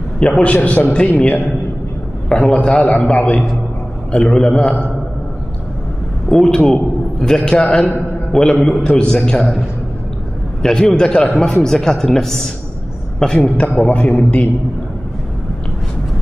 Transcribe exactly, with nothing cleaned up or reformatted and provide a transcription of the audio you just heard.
يقول شيخ الإسلام تيمية رحمه الله تعالى عن بعض العلماء: أوتوا ذكاء ولم يؤتوا الزكاة. يعني فيهم ذكاء لكن ما فيهم زكاة النفس، ما فيهم التقوى، ما فيهم الدين.